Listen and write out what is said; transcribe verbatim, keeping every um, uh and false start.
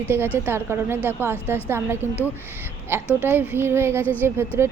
দিতে গেছে, তার কারণে দেখো আস্তে আস্তে আমরা কিন্তু এতটাই ভিড় হয়ে গেছে যে ভেতরে।